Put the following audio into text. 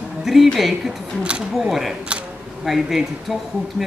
3 weken te vroeg geboren. Maar je deed het toch goed met.